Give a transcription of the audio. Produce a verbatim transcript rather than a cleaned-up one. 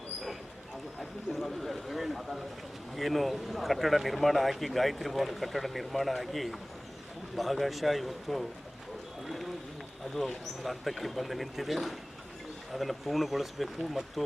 ಏನು ಕಟ್ಟಡ ನಿರ್ಮಾಣ ಆಗಿ, ಗಾಯತ್ರಿ ಭವನ ಕಟ್ಟಡ ನಿರ್ಮಾಣ ಆಗಿ ಭಾಗಶಃ ಇವತ್ತು ಅದು ಒಂದು ಹಂತಕ್ಕೆ ಬಂದು ನಿಂತಿದೆ. ಅದನ್ನು ಪೂರ್ಣಗೊಳಿಸಬೇಕು ಮತ್ತು.